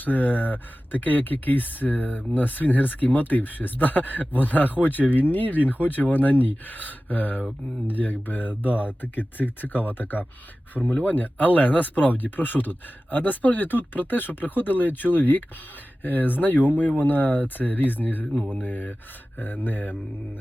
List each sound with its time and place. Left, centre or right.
0.0 s speech: left
8.7 s speech: right
9.0 s speech: left